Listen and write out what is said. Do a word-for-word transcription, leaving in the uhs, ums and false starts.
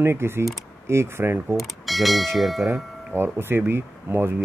किसी एक फ्रेंड को ज़रूर शेयर करें और उसे भी मौज़ू।